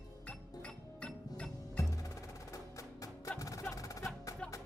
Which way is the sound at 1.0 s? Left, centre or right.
Centre.